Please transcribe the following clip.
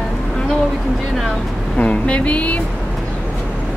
I don't know what we can do now. Maybe.